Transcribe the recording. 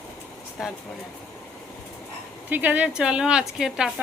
তারপরে ঠিক আছে, চলো আজকে টাটা।